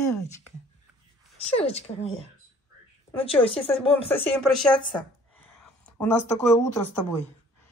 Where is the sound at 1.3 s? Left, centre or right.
Centre.